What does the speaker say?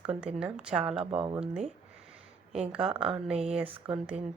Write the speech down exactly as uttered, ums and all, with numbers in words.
తిన్నాం, చాలా బాగుంది. ఇంకా ఆ నెయ్యి వేసుకొని తింటే.